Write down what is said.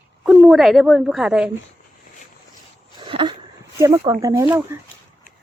คุณหมู่ได้ได้บ่เป็นผู้ขาได้อันนี้ อ่ะเก็บมากองกันให้เราค่ะ